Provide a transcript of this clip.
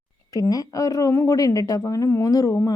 പിന്നെ ഒരു റൂമും കൂടി ഉണ്ട് കേട്ടോ. അപ്പോൾ അങ്ങനെ 3 റൂമാണ്.